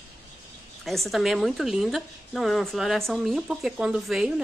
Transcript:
Essa também é muito linda, não é uma floração minha, porque quando veio, né,